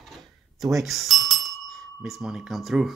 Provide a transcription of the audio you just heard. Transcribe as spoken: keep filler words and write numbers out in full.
two X. Miss Money come through.